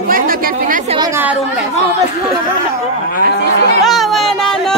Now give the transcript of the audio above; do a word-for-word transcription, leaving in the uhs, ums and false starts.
Puesto que al final se van a dar un beso. Ah, buena.